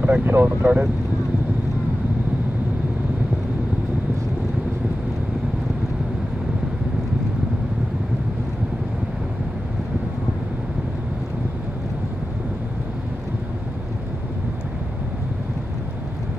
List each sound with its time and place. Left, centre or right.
0.0 s speech: right